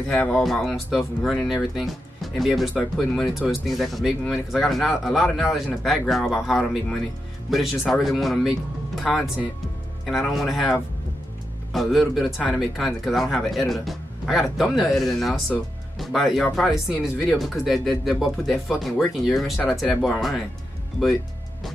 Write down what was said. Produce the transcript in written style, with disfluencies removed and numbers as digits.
Have all my own stuff and running everything, and be able to start putting money towards things that can make me money, because I got a lot of knowledge in the background about how to make money, but it's just I really want to make content, and I don't want to have a little bit of time to make content because I don't have an editor. I got a thumbnail editor now, so y'all probably seeing this video because that boy put that fucking work in, you hear me? Shout out to that boy Ryan. But